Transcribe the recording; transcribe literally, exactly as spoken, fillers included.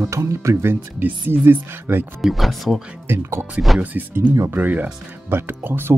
Not only prevents diseases like Newcastle and coccidiosis in your broilers, but also